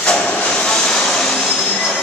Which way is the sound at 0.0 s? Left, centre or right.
Left.